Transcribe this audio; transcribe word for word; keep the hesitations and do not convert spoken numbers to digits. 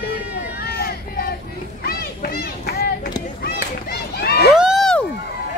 Woo!